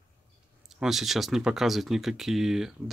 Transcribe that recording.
Он сейчас не показывает никакие.